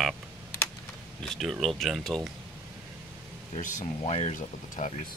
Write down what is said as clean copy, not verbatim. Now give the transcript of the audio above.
Just do it real gentle. There's some wires up at the top. You